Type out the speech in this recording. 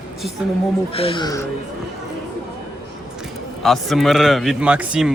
Чисто на моєму фоні. АСМР від Максим.